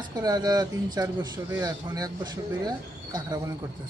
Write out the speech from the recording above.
করে আজ 3-4 বছরে, এখন 1 বছর ধরে কাঁকড়া বোর্ডিং করতেছে।